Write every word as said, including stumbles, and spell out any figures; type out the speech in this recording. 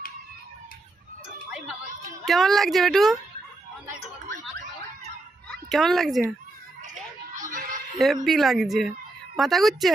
কেমন লাগছে বেটু? কেমন লাগছে? হেভি লাগছে। মাথা ঘুরছে?